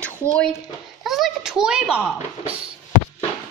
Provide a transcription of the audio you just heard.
Toy. That's like a toy box.